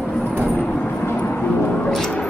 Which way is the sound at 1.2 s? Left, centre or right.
Left.